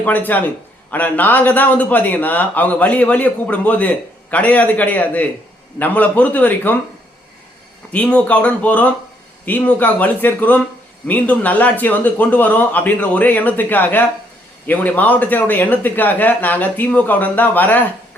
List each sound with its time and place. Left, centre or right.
0.0 s a man's voice: left
7.9 s a man's voice: centre